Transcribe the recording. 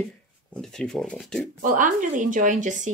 1, 2, 3, 4, 1, 2. Well, I'm really enjoying just seeing.